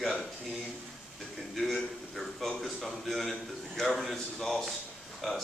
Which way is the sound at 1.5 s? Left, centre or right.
Centre.